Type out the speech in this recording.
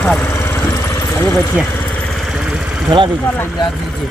आइए बैठिए, झोला दीजिए।